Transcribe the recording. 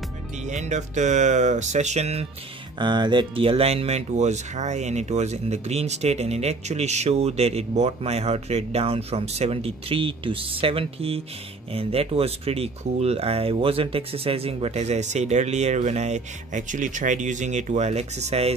At the end of the session, that the alignment was high and it was in the green state, and it actually showed that it brought my heart rate down from 73 to 70, and that was pretty cool. I wasn't exercising, but as I said earlier, when I actually tried using it while exercising,